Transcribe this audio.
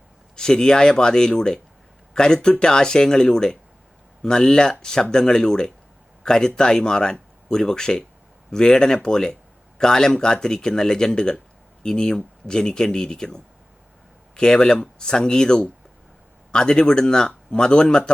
ശരിയായ പാതയിലൂടെ, കരുത്തുറ്റ ആശയങ്ങളിലൂടെ, നല്ല ശബ്ദങ്ങളിലൂടെ കരുത്തായി മാറാൻ ഒരുപക്ഷെ വേടനെപ്പോലെ കാലം കാത്തിരിക്കുന്ന ലെജൻഡുകൾ ഇനിയും ജനിക്കേണ്ടിയിരിക്കുന്നു. കേവലം സംഗീതവും അതിരുവിടുന്ന മതോന്മത്ത.